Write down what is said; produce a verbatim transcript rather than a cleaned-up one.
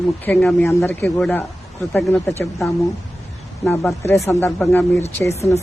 ముఖ్యంగా మీ అందరికీ కూడా కృతజ్ఞత చెప్దాము. నా బర్త్డే సందర్భంగా మీరు చేసిన.